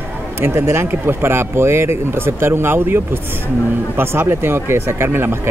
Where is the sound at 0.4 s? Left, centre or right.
Right.